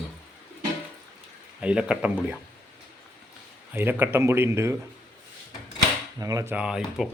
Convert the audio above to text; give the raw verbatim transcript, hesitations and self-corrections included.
അയിലക്കട്ടം പുളിയാണ്. അയിലക്കട്ടം പുളി ഉണ്ട്. ഞങ്ങളെ ചാ ഇപ്പോൾ.